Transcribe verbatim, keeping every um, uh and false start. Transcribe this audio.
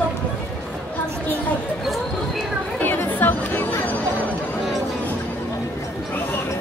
It is so cute.